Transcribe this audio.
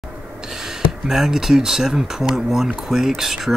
Magnitude 7.1 quake struck.